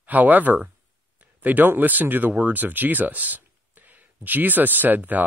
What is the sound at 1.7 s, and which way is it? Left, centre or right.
Speech, right.